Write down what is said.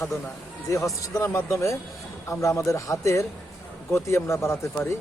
সাধনা, যে হস্ত সাধনার মাধ্যমে আমরা আমাদের হাতের গতি আমরা বাড়াতে পারি।